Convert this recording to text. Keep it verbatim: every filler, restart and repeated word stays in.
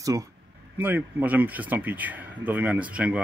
No i możemy przystąpić do wymiany sprzęgła.